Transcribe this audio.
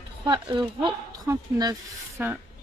3,39 €.